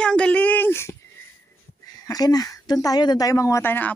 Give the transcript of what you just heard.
Ang galing. Okay na. Doon tayo manguha tayo ng.